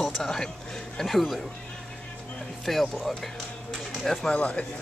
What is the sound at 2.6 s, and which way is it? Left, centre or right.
Speech, centre.